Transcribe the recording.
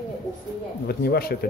Вот не ваше это.